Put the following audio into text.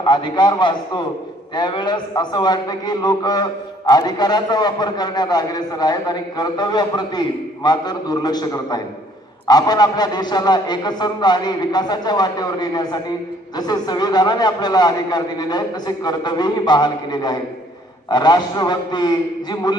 अधिकार वाचतो त्यावेळेस असं वाटतं की लोक अधिकाराचा वापर करण्यात अग्रेसर आहेत आणि कर्तव्याप्रती मात्र दुर्लक्ष करत आहेत. आपण आपल्या देशाला एकसंध आणि विकासाच्या वाटेवर नेण्यासाठी जसे संविधानाने आपल्याला अधिकार दिलेले आहेत, तसे कर्तव्यही बहाल केलेले आहेत. राष्ट्रभक्ती जी मूल्य.